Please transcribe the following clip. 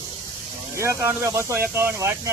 51 રૂપિયા, 251 વાટના.